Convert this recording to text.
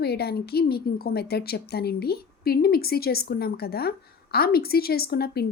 వేయడానికి మీకు ఇంకో మెథడ్ చెప్తానండి. పిండి మిక్సీ చేసుకున్నాం కదా, ఆ మిక్సీ చేసుకున్న పిండి.